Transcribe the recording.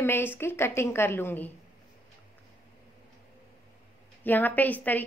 मैं इसकी कटिंग कर लूँगी। यहाँ पे इस तरीके।